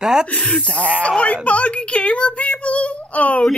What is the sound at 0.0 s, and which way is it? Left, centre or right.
Speech, right.